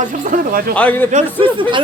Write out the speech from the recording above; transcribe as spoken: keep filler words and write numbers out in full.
협상으로 가죠. 아, 근데 내가 플스.